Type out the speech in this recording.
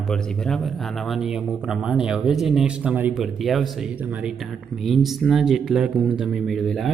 પરથી, બરાબર? આ નવા નિયમો પ્રમાણે હવે જે નેક્સ્ટ તમારી ભરતી આવશે એ તમારી ટાટ મેઇન્સના જેટલા ગુણ તમે મેળવેલા.